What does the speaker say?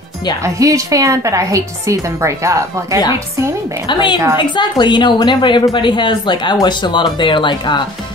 a huge fan, but I hate to see them break up. Like, I hate to see any band break up. Exactly. You know, whenever everybody has, like, I watched a lot of their, like,